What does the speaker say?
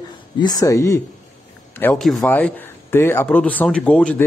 Isso aí é o que vai ter a produção de gold dele.